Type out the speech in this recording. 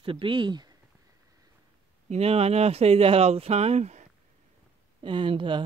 To be. You know, I know I say that all the time, and